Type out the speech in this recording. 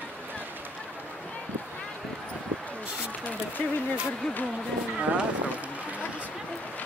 बच्चे भी लेकर के घूम रहे हैं। हाँ, सब।